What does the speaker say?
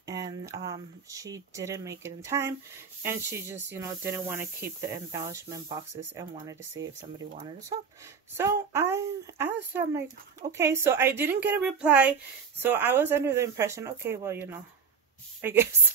And she didn't make it in time, and she just, you know, didn't want to keep the embellishment boxes and wanted to see if somebody wanted to swap. So I asked her, I'm like, okay, so I didn't get a reply. So I was under the impression, okay, well, you know, I guess.